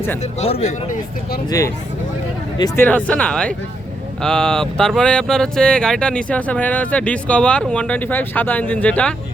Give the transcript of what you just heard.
জি, স্থির হচ্ছে না ভাই। তারপরে আপনার হচ্ছে গাড়িটা নিচে আছে ভাইরা হচ্ছে ডিসকভার 125 সাদা ইঞ্জিন যেটা।